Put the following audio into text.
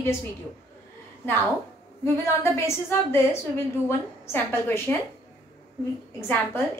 Previous video. Now we will, on the basis of this, we will do one sample question. Example.